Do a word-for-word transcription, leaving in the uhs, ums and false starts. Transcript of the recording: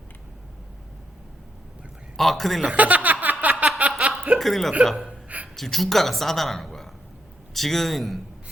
아, 큰일 났다. 큰일 났다. 지금 주가가 싸다라는 거야. 지금.